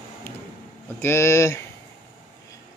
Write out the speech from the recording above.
Oke.